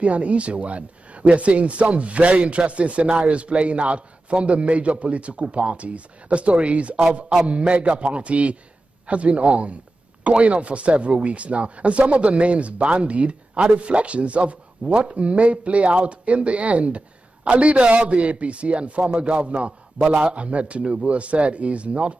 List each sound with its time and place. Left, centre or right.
0.0 s speech: right
20.0 s speech: right